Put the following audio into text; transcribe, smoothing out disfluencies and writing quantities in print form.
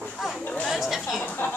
Most of you.